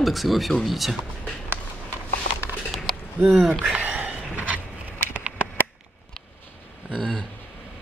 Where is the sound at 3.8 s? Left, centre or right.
Right.